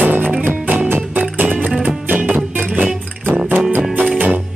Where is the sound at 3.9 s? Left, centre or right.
Right.